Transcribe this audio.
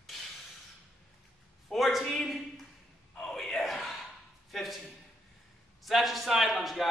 14, oh yeah, 15. So that's your side lunge, guys.